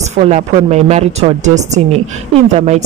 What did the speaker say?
Fall upon my marital destiny in the mighty